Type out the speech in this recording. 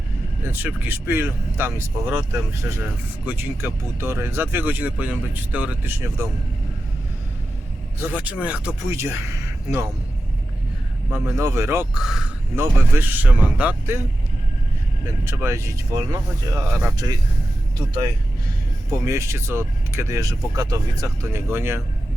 Więc szybki szpil, tam i z powrotem. Myślę, że w godzinkę, półtorej, za 2 godziny powinien być teoretycznie w domu. Zobaczymy, jak to pójdzie. No, mamy nowy rok, nowe wyższe mandaty, więc trzeba jeździć wolno, choć a raczej tutaj po mieście, co kiedy jeżdżę po Katowicach, to nie gonię.